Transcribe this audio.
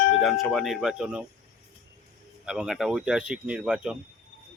বিধানসভা নির্বাচনেও, এবং একটা ঐতিহাসিক নির্বাচন।